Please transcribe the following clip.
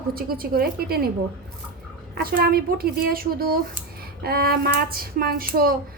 কুচি কুচি করে কেটে নেব। আসলে আমি বটি দিয়ে শুধু মাছ মাংস।